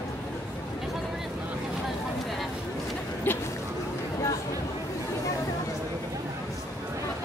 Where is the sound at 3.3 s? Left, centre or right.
Left.